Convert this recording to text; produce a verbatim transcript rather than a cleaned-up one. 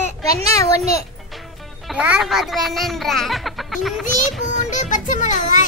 வெண்ணெய் ஒண்ணு. யாரை பார்த்து வெண்ணன்ற? இஞ்சி பூண்டு பச்சை மிளகாய்.